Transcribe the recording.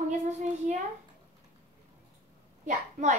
Und jetzt müssen wir hier. Ja, neu.